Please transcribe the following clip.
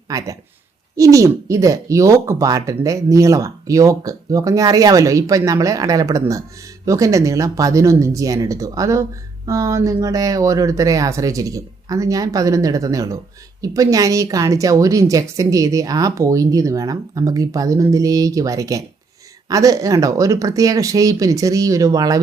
മാറ്റാം. ഇനിയും ഇത് യോക്ക് പാർട്ടിന്റെ നീളമാണ്. യോക്ക് ഞാൻ അറിയാമല്ലോ, ഇപ്പം നമ്മൾ അടയാളപ്പെടുത്തുന്നത്. യോക്കിന്റെ നീളം 11 ഇഞ്ച് ഞാൻ എടുത്തു. അത് നിങ്ങളുടെ ഓരോരുത്തരെ ആശ്രയിച്ചിരിക്കും. അത് ഞാൻ 11 എടുത്തതേ ഉള്ളൂ. ഇപ്പം ഞാൻ ഈ കാണിച്ച 1 ഇഞ്ച് എക്സ്റ്റെൻഡ് ചെയ്ത് ആ പോയിന്റിൽ നിന്ന് വേണം നമുക്ക് ഈ 11-ലേക്ക് വരയ്ക്കാൻ. അത് കണ്ടോ, ഒരു പ്രത്യേക ഷേപ്പിന് ചെറിയൊരു വളവിൽ.